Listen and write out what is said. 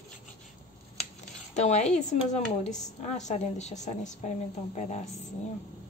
Então é isso, meus amores. Ah, Sarinha, deixa a Sarinha experimentar um pedacinho.